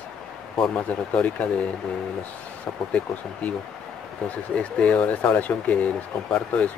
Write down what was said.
formas de retórica de los zapotecos antiguos. Entonces, esta oración que les comparto es